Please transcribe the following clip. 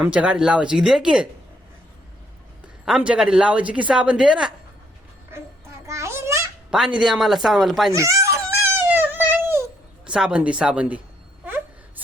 आमच्या गाडीला लावायची दे की, आमच्या गाडीला लावायची की साबण दे ना. पाणी दे आम्हाला, साबण पाणी दे, साबण दे, साबण दे.